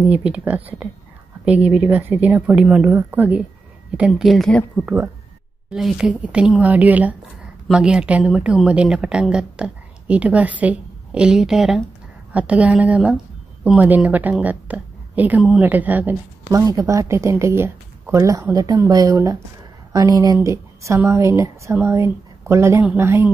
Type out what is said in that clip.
ගේ පිටිපස්සට. අපේ ගේ පිටිපස්සේ තියෙන පොඩි මඩුවක් වගේ. එතන තියලා තියෙන පුටුවක්. ඒක එතනින් වාඩි වෙලා මගේ යට ඇඳුමට උම්ම දෙන්න පටන් ගත්තා. ඊට පස්සේ එළියට අරන් අත ගාන ගමන් උම්ම දෙන්න පටන් ගත්තා. ඒක මූණට දාගෙන මං එකපාරට එතෙන්ට ගියා. කොල්ලා හොඳටම බය වුණා. අනේ නැන්දේ සමා වෙන්න සමා වෙන්න. කොල්ලා දැන් නහයෙන්.